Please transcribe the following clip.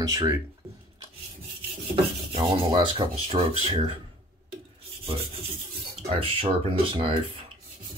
Straight. Now on the last couple strokes here, but I've sharpened this knife.